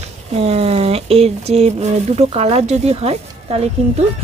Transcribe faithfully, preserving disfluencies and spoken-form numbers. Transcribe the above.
এর যে দুটো কালার যদি হয় তাহলে কিন্তু।